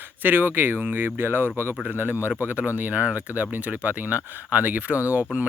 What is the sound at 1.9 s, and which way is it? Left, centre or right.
Speech, right.